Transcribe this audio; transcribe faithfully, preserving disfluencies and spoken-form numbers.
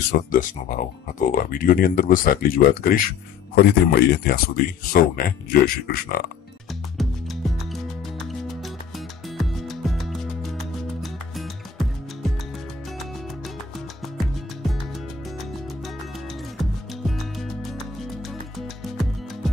દસનો ભાવ હતો. આ વિડીયોની અંદર બસ આટલી જ વાત કરીશ. ફરીથી મળીએ, ત્યાં સુધી સૌને જય શ્રી કૃષ્ણ.